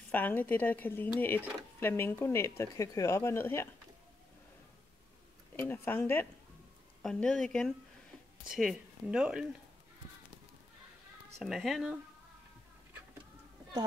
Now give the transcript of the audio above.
Fange det, der kan ligne et flamingonæb, der kan køre op og ned her. Ind og fange den, og ned igen til nålen, som er hernede. Der